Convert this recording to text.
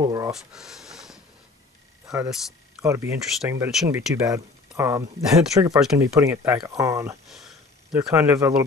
Cooler off. This ought to be interesting, but it shouldn't be too bad. The tricky part's going to be putting it back on. They're kind of a little